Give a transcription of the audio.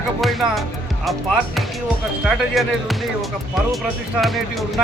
లేకపోయినా ఆ పార్టీకి ఒక స్ట్రాటజీ అనేది ఉంది, ఒక పరువు ప్రతిష్ట అనేది ఉన్నాయి.